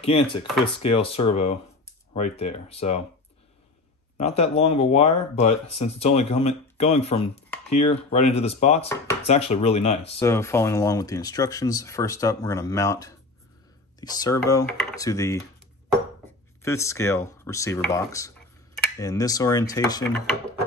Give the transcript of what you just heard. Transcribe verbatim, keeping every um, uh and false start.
Gigantic fifth scale servo right there. So not that long of a wire, but since it's only coming, going from here right into this box, it's actually really nice. So following along with the instructions, first up, we're gonna mount the servo to the fifth scale receiver box in this orientation.